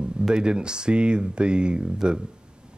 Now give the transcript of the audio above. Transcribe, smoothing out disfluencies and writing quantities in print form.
They didn't see the